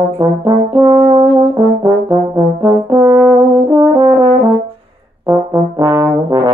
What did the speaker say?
(no speech)